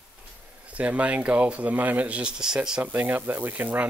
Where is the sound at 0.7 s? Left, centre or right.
Right.